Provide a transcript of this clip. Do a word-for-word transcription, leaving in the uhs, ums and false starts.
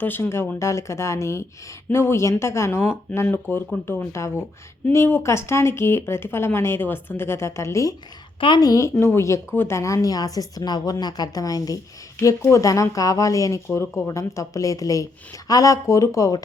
సంతోషంగా ఉండాలి కదా అని నువ్వు ఎంతగానో నన్ను కోరుకుంటూ ఉంటావు. నీవు కష్టానికి ప్రతిఫలం అనేది వస్తుంది కదా తల్లి. కానీ నువ్వు ఎక్కువ ధనాన్ని ఆశిస్తున్నావు అని నాకు అర్థమైంది. ఎక్కువ ధనం కావాలి అని కోరుకోవడం తప్పులేదులే. అలా కోరుకోవటం.